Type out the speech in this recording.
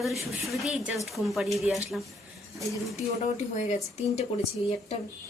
ধরে সুরসুরি দিয়ে জাস্ট ঘুম পাড়িয়ে দিয়ে আসলাম। এই যে রুটি মোটামুটি হয়ে গেছে, তিনটে করেছি, এই একটা।